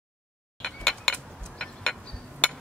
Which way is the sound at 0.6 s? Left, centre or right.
Centre.